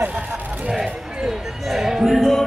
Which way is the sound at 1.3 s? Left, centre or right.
Centre.